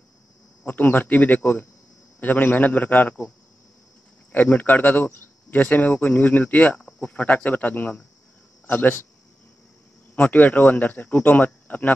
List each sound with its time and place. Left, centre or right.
0.7 s speech: left
4.3 s speech: left
10.1 s speech: left